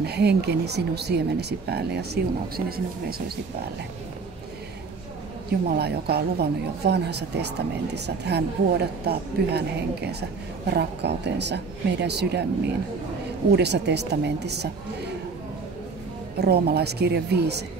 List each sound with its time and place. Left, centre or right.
0.0 s speech: right
5.8 s speech: right
16.3 s speech: right